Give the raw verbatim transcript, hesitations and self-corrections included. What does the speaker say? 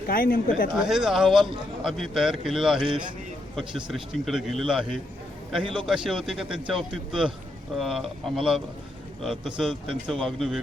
काय नेमकं त्यातलं? आहे, अहवाल आम्ही तयार केलेला आहे, पक्षश्रेष्ठींकडे गेलेला आहे. काही लोक असे होते की त्यांच्या बाबतीत अ, आम्हाला अ, तसं त्यांचं वागणं वेगळं.